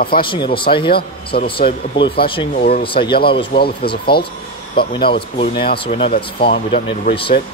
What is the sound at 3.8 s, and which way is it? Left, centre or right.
Speech, left.